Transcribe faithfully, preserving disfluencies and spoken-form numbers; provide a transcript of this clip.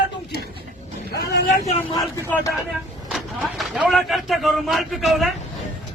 तुमची काय लागलाय का माल पिकवता आणि हा? एवढा कष्ट करून माल पिकवलाय.